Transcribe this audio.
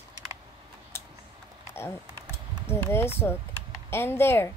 Do this, look, and there.